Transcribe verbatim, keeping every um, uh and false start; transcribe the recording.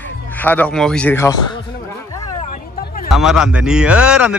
Hadok mo hisir খাও। আমাৰ ৰান্ধনী, অ ৰান্ধনী।